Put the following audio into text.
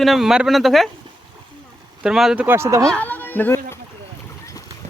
না মারবে না তোকে? তোর মা যদি কষ্ট তখন? না।